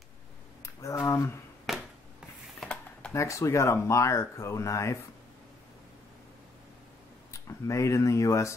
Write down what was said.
Next we got a Meyerco knife, made in the USA.